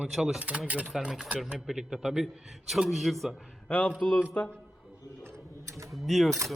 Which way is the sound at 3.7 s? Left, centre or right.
Centre.